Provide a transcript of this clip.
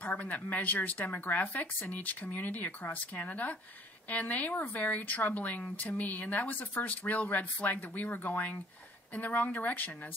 Department that measures demographics in each community across Canada. And they were very troubling to me. And that was the first real red flag that we were going in the wrong direction.